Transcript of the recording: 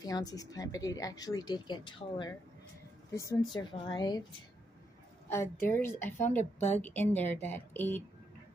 Fiance's plant, but it actually did get taller. This one survived. I found a bug in there that ate.